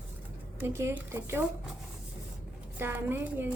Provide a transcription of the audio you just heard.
이렇게 됐죠? 그 다음에 여기.